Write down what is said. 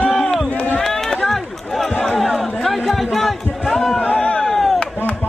ใช่ใช่ใช่ ต่อไป